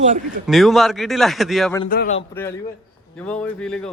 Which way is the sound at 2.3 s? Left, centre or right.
Centre.